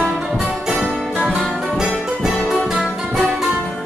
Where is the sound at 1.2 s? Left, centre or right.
Centre.